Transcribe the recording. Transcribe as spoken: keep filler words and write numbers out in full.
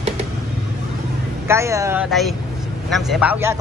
Cái đây Nam sẽ báo giá.